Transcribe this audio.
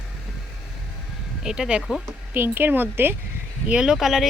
এটা দেখো, পিঙ্কের মধ্যে ইয়েলো কালারের।